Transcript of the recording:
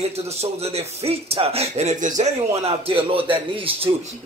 To the soles of their feet. And if there's anyone out there, Lord, that needs to